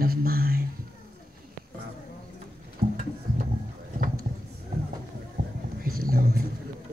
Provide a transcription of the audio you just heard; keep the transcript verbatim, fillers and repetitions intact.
Of mine. Praise the Lord.